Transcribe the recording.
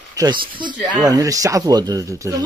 这我感觉这瞎做，这。